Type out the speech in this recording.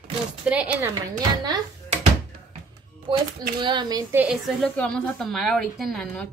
Mostré en la mañana. Pues nuevamente eso es lo que vamos a tomar ahorita en la noche.